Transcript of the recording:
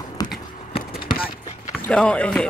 Don't hit.